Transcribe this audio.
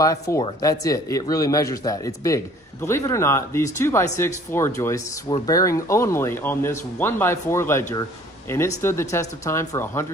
4. That's it. It really measures that. It's big. Believe it or not, these 2x6 floor joists were bearing only on this 1x4 ledger, and it stood the test of time for 100.